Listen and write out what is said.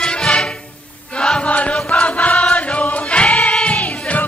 Kowolu, kowolu, hej, zrób.